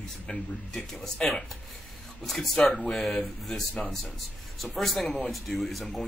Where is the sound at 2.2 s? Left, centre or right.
Centre.